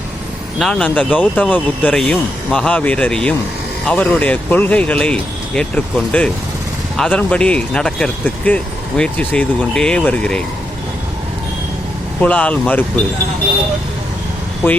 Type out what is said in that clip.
நான் அந்த கௌதம புத்தரையும் மகாவீரரையும் அவருடைய கொள்கைகளை ஏற்றுக்கொண்டு அதன்படி நடக்கிறதுக்கு முயற்சி செய்து கொண்டே வருகிறேன். புலால் மறுப்பு, பொய்.